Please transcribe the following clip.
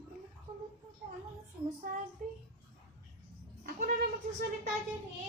Kulit mo kung ano na sinasabi. Ako na lang magsasalita dyan eh.